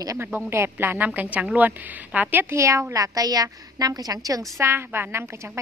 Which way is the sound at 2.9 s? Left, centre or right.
Right.